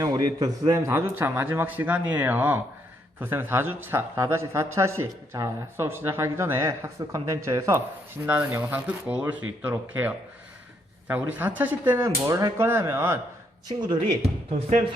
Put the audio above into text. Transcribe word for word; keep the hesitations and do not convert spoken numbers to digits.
우리 덧셈 사 주차 마지막 시간이에요. 덧셈 사 주차 사 다시 사 차시. 자, 수업 시작하기 전에 학습 컨텐츠에서 신나는 영상 듣고 올 수 있도록 해요. 자, 우리 사 차시 때는 뭘 할 거냐면 친구들이 덧셈.